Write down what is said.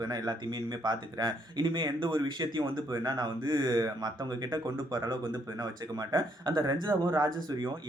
எல்லாத்தையுமே இனிமேல் பார்த்துக்கிறேன். இனிமேல் எந்த ஒரு விஷயத்தையும் வந்து நான் வந்து மற்றவங்க கிட்ட கொண்டு போகிற அளவுக்கு வந்து வச்சுக்க மாட்டேன். அந்த ரஞ்சிதாவும் ராஜேஸ்வரியும்.